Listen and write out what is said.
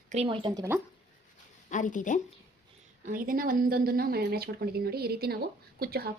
Cream white ಅಂತೀವಲ್ಲ, ಆ ರೀತಿ ಇದೆ. ಇದನ್ನು ಒಂದೊಂದನ್ನು ಮ್ಯಾಚ್ ಮಾಡ್ಕೊಂಡಿದ್ದೀನಿ ನೋಡಿ. ಈ ರೀತಿ ನಾವು ಕುಚ್ಚು.